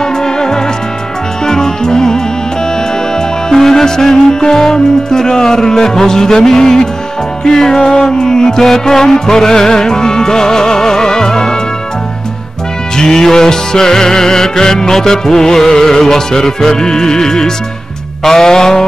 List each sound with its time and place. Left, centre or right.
0.0 s music: left
12.9 s music: centre